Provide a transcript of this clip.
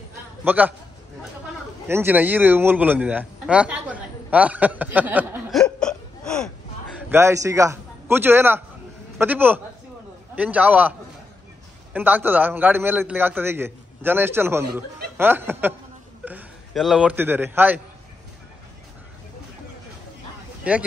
ಬಕ ಎಂಚಿನ ಈರು ಮೂಲ್ಗುಲೊಂದಿನ ಗಾಯ್ಸ್. ಈಗ ಕೂಚು ಏನ ಪ್ರದೀಪು ಎಂಚ ಆವ ಎಂತ ಆಗ್ತದ? ಗಾಡಿ ಮೇಲೆ ಇತ್ಲಿಕ್ಕೆ ಆಗ್ತದೆ ಹೇಗೆ? ಜನ ಎಷ್ಟು ಜನ ಬಂದ್ರು? ಎಲ್ಲ ಓಡ್ತಿದ್ದಾರೆ. ಹಾಯ್. ಯಾಕೆ?